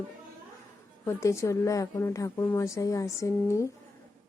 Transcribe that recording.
হতে চললো, এখনও ঠাকুরমশাই আসেননি।